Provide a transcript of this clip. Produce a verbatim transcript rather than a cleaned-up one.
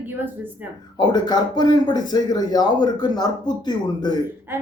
Give us wisdom. அவருடைய கற்பனையின்படி செய்கிற யாவருக்கும் நற்புத்தி உண்டு. And